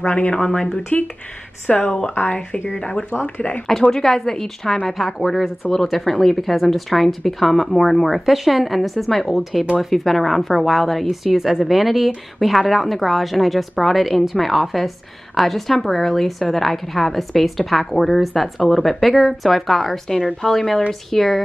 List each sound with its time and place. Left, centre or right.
0.0 s speech: left
2.7 s speech: left
3.3 s speech: left
3.9 s a woman's voice: centre
4.9 s a woman's voice: centre